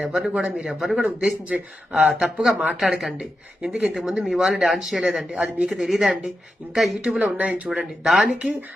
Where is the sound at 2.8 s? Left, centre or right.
Centre.